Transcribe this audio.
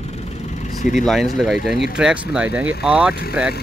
सीधी lines लगाई जाएंगी, tracks बनाए जाएंगे, 8 ट्रैक।